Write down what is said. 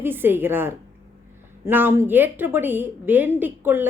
செய்கிறார். நாம் ஏற்றபடி வேண்டிக் கொள்ள.